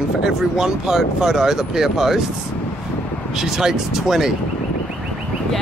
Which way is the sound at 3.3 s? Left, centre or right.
Centre.